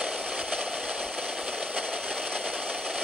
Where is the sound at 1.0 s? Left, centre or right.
Right.